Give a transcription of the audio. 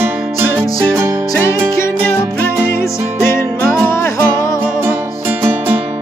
Since you've taken your place in my heart.